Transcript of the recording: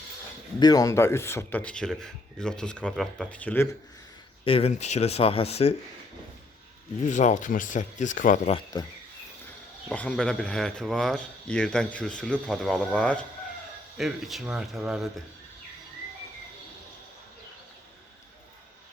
1,3 sotda tikilib, 130 kvadratda tikilib. Evin tikili sahəsi 168 kvadratdır. Baxın, belə bir həyəti var. Yerdən kürsülü podvalı var. Ev iki mərtəbəlidir.